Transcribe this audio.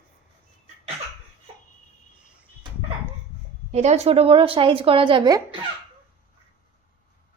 এটাও ছোট বড় সাইজ করা যাবে।